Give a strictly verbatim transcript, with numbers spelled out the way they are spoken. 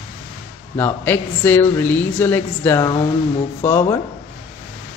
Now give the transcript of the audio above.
Now exhale, release your legs down, move forward.